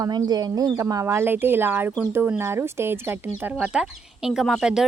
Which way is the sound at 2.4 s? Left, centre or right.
Right.